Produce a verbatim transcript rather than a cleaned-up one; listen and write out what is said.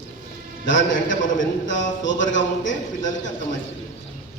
దాన్ని అంటే మనం ఎంత సోబర్గా ఉంటే పిల్లలకి అంత మంచిది.